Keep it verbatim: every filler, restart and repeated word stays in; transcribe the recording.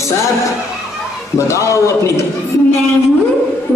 साहब बताओ अपनी। मैं हूँ।